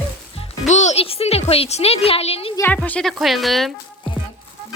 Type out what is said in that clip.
Bu ikisini de koy içine. Diğerlerini diğer poşete koyalım. Evet.